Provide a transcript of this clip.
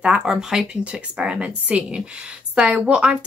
That, or I'm hoping to experiment soon. So what I've